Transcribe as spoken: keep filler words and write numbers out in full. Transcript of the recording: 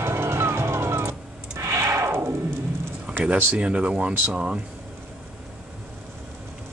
Okay, that's the end of the one song.